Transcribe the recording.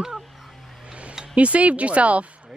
You saved yourself.